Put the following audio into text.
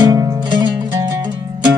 (no speech)